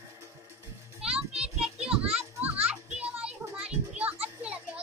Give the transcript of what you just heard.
मैं उम्मीद करती हूँ आपको आज की हमारी वीडियो अच्छी लगी।